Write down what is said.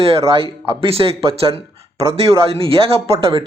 ராய், அபிஷேக் பச்சன், பிரதீப் ராஜ்னு ஏகப்பட்ட வெற்றி.